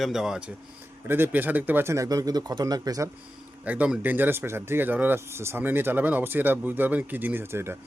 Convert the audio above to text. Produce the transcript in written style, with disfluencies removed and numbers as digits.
দেওয়া আছে। এটা যে প্রেশার দেখতে পাচ্ছেন, একদম কিন্তু খতরনাক প্রেশার, একদম ডেঞ্জারাস প্রেশার, ঠিক আছে। আপনারা সামনে নিয়ে চালাবেন, অবশ্যই এটা বুঝতে পারবেন কী জিনিস আছে এটা।